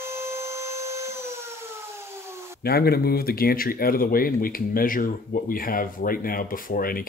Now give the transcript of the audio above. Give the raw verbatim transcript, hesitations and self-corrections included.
Now I'm gonna move the gantry out of the way and we can measure what we have right now before any